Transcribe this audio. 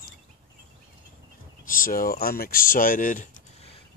So I'm excited.